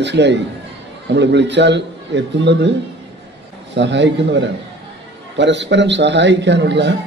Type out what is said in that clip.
മനസ്സിലായി, നമ്മൾ വിളിച്ചാൽ എത്തുന്നത് സഹായിക്കുന്നവരാണ്. പരസ്പരം സഹായിക്കാനുള്ള.